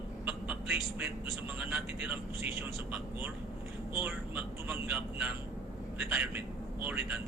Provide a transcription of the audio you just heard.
Magpa-placement do sa mga natitirang position sa PAGCOR or magtumanggap ng retirement or redundancy.